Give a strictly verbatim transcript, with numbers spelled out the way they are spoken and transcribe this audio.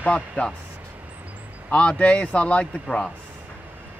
But dust. Our days are like the grass.